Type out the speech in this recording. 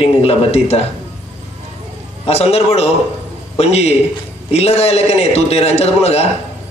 ಮೀಟಿಂಗ್ಲ ಬತ್ತೀತ. ಆ ಸಂದರ್ಭಡು ಒಂಜಿ ಇಲ್ಲದ ಲೆಕ್ಕನೆ ತೂತೇರು ಅಂಚದ ಪುನಗ.